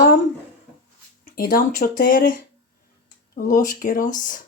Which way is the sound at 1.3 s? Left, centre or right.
Left.